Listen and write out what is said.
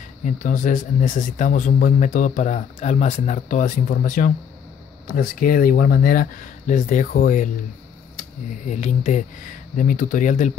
Entonces necesitamos un buen método para almacenar toda esa información. Así que de igual manera les dejo el link de mi tutorial del